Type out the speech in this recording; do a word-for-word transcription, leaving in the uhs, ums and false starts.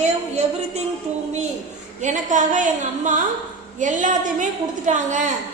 Everything to me. எனக்காக எங்கள் அம்மா எல்லாத்தையுமே கொடுத்துட்டாங்க.